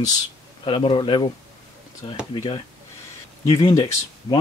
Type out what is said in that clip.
At a moderate level. So here we go. UV index.